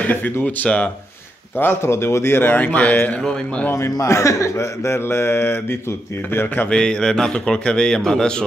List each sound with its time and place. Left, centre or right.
0.0 s speech: left
1.6 s speech: left
4.1 s speech: left
6.7 s a man's voice: centre